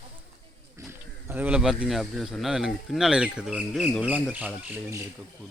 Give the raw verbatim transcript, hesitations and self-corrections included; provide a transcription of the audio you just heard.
அதேபோல் பார்த்தீங்க அப்படின்னு சொன்னால் எனக்கு பின்னால் இருக்கிறது வந்து இந்த ஒல்லாந்தர் காலத்தில் இருந்திருக்கக்கூடிய.